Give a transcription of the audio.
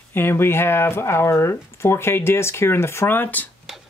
And we have our 4K disc here in the front.